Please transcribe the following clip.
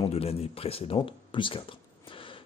De l'année précédente, plus 4.